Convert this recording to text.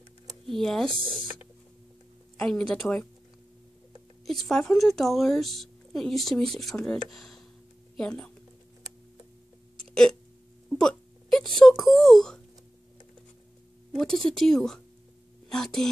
Yes. I need that toy. It's $500. It used to be $600. Yeah, no. But it's so cool. What does it do? Nothing.